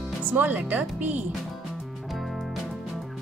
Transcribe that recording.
Small letter P.